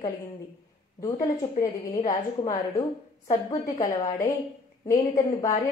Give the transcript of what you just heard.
కలిగింది. దూతలు చెప్పినది విని రాజకుమారుడు సద్బుద్ధి కలవాడై, నేనితని భార్య.